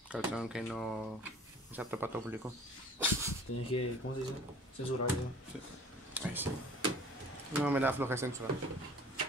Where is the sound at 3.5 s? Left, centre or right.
Left.